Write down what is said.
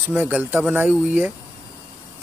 इसमें गलता बनाई हुई है।